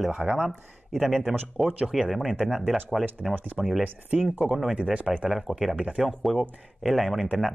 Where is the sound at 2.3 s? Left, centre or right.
Centre.